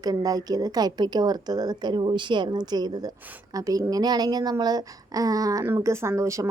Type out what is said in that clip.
ഉണ്ടാക്കിയത്, കയ്പ്പയ്ക്ക വറുത്തത്, അതൊക്കെ രോഷിയായിരുന്നു ചെയ്തത്. അപ്പോൾ ഇങ്ങനെയാണെങ്കിൽ നമുക്ക് സന്തോഷം.